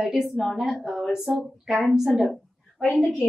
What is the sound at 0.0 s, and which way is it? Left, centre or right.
Speech, centre.